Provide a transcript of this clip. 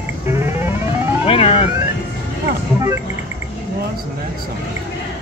Winner! Huh. Wasn't that something?